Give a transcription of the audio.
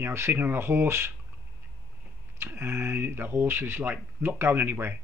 Sitting on a horse, and the horse is like not going anywhere.